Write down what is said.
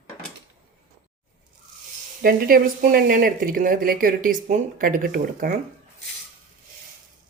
2 table spoon എണ്ണയാണ് എടുത്തിരിക്കുന്നത്. ഇതിലേക്ക് 1 ടീസ്പൂൺ കടുകിട്ട് കൊടുക്കാം.